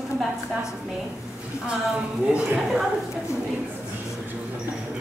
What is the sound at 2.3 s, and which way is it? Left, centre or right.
Speech, centre.